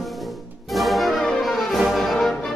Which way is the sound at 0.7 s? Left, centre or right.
Centre.